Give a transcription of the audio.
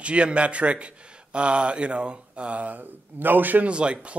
Geometric, notions like